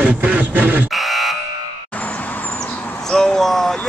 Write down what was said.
So,